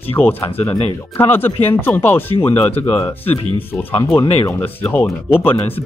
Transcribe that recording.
机构产生的内容。看到这篇重报新闻的这个视频所传播的内容的时候呢，我本人是。